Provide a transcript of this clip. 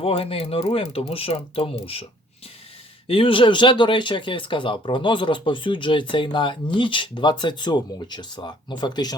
Не ігноруємо, тому що. І вже, до речі, як я і сказав, прогноз розповсюджується і на ніч 27 числа. Ну, фактично.